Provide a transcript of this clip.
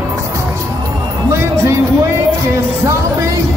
Lindsay Wink and Zombie.